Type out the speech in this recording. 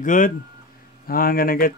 Good. Now I'm gonna get